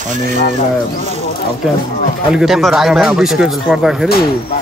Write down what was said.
अनि उसलाई अब त्यहाँ अलिकति डिस्कस पर्दाखेरि।